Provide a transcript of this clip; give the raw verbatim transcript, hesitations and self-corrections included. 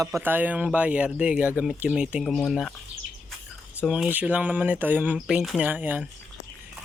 Pa tayo yung buyer, di gagamit-gamitin ko muna. So ang issue lang naman ito, yung paint niya, ayan.